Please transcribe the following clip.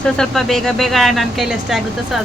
So ಸ್ವಲ್ಪ ಬೇಗ ಬೇಗ ನನ್ನ ಕೈಲಿ ಎಷ್ಟಾಗುತ್ತೋ ಸೊ.